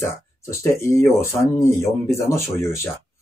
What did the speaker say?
そして EO324 ビザの所有者。